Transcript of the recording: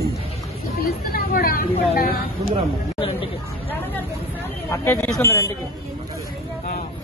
పిలుస్తున్నా కూడా. ఇంటికి అక్కే తీసుకుంది ఇంటికి.